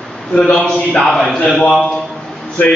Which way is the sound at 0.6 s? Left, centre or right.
Centre.